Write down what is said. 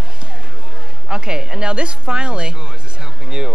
Okay, and now this finally... Is this helping you?